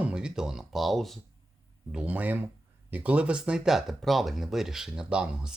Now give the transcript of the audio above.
Відео на паузу, думаємо. І коли ви знайдете правильне вирішення даного